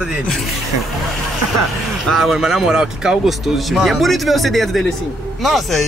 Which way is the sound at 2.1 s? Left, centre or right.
Centre.